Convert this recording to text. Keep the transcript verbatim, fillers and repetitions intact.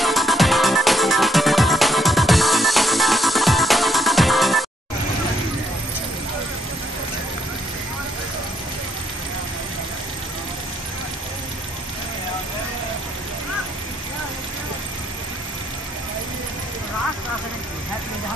(no speech)